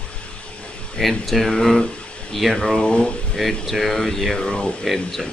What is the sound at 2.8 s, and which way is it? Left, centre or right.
Speech, centre.